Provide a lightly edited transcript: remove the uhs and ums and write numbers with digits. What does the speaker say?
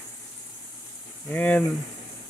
And